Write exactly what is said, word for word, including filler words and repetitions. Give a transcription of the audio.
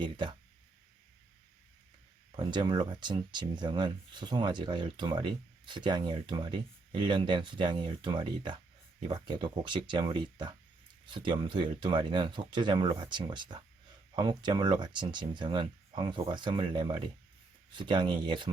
이다. 번제물로 바친 짐승은 수송아지가 열두 마리, 숫양이 열두 마리, 일 년 된 숫양이 열두 마리이다. 이 밖에도 곡식 제물이 있다. 숫염소 열두 마리는 속죄 제물로 바친 것이다. 화목 제물로 바친 짐승은 황소가 스물네 마리, 숫양이 예순.